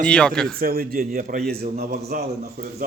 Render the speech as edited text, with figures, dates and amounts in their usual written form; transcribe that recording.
Ніяких. Смотри, целый день я проездил на вокзалы, нахуй.